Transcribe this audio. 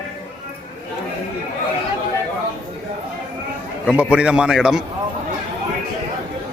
ரொம்ப புனிதமான இடம்.